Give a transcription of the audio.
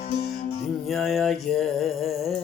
Dünyaya gel.